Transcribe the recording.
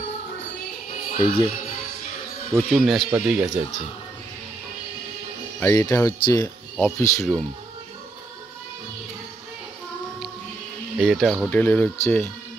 এই যে প্রচুর নাশপাতি গাছ আছে। আর এটা হচ্ছে অফিস রুম। এই এটা হোটেলের হচ্ছে।